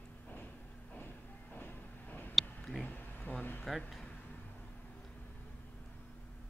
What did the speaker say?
Click on cut.